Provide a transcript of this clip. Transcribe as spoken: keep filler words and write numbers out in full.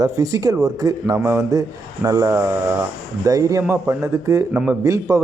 Physical work நம்ம வந்து நல்லா தைரியமாக பண்ணதுக்கு நம்ம will power.